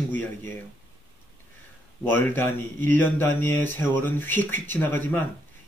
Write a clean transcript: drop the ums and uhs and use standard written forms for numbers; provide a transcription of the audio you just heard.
이야기예요. 월 단위, 1년 단위의 세월은 휙휙 지나가지만